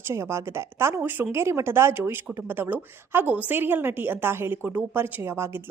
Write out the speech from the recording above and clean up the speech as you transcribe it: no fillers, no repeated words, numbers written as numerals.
ಪರಿಚಯವಾಗಿದೆ. ತಾನು ಶೃಂಗೇರಿ ಮಠದ ಜೋಯಿಶ್ ಕುಟುಂಬದವಳು ಹಾಗೂ ಸೀರಿಯಲ್ ನಟಿ ಅಂತ ಹೇಳಿಕೊಂಡು ಪರಿಚಯವಾಗಿದ್ಲು.